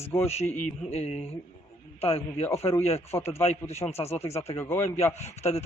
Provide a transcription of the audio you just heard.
Zgłosi i tak jak mówię, oferuje kwotę 2,5 tysiąca złotych za tego gołębia. Wtedy